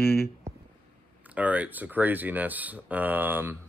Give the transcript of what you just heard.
All right, so craziness.